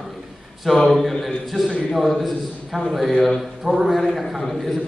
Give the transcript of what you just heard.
So just so you know that this is kind of a programmatic, not kind of, is a